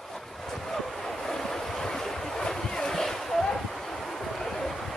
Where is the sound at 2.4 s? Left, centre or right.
Centre.